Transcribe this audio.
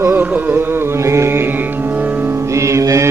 বলে দিলে।